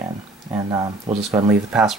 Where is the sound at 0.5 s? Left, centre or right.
Centre.